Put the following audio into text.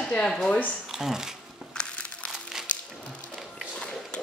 Down, boys.